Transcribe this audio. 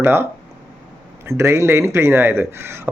Drain line clean ആയത്.